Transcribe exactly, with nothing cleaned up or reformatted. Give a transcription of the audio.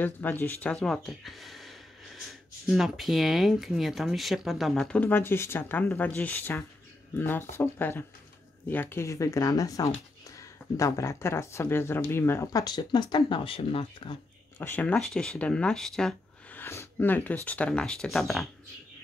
Jest dwadzieścia złotych. No pięknie, to mi się podoba. Tu dwadzieścia, tam dwadzieścia. No super. Jakieś wygrane są. Dobra, teraz sobie zrobimy. O, patrzcie, następna osiemnastka. osiemnaście, siedemnaście. No i tu jest czternaście. Dobra.